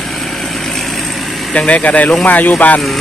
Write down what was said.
จังใดก็ได้ลงมาอยู่บ้าน